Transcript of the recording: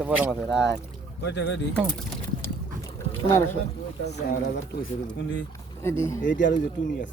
বড় মাছের আয়। 1500। 4000 কইছে। এইটি আর ওই যে টুনি আছে।